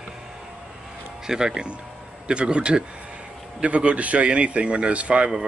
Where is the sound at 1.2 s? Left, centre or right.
Centre.